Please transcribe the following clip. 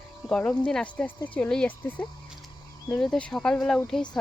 গরম দিন আস্তে আস্তে চলেই আসতেছে, নইলে তো সকালবেলা উঠেই।